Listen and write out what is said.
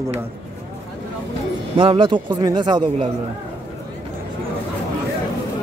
Bo'ladi. Mana bular 9 mingdan savdo bo'ladi bular.